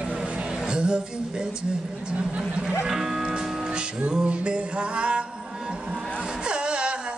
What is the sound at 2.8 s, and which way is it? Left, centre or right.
Music, centre.